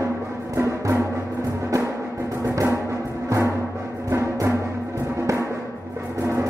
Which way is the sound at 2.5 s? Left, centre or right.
Right.